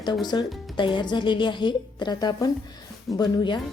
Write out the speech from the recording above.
आता उसळ तयार झालेली आहे. तर आता आपण बनवूया.